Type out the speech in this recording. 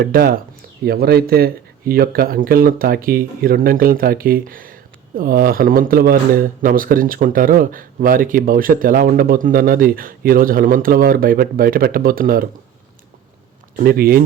బిడ్డ, ఎవరైతే ఈ యొక్క అంకెలను తాకి, ఈ రెండు అంకెలను తాకి హనుమంతుల వారిని నమస్కరించుకుంటారో వారికి భవిష్యత్ ఎలా ఉండబోతుందన్నది ఈరోజు హనుమంతుల వారు బయట పెట్టబోతున్నారు. మీకు ఏం